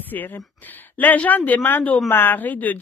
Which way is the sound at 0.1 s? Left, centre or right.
Left.